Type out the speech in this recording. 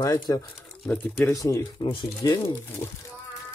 Знаете, на теперешний, ну, день.